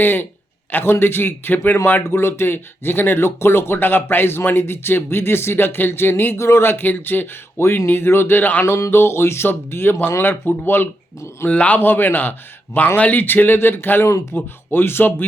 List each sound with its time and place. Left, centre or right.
0.0 s a man's voice: left
8.6 s a man's voice: left
11.4 s speech: left
11.8 s a man's voice: left